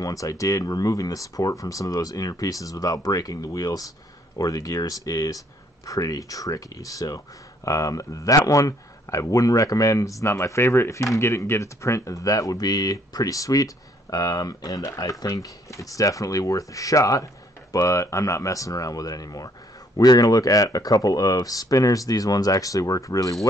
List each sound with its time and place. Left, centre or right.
0.0 s speech: left